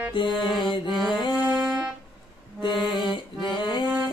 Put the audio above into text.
तेरे तेरे।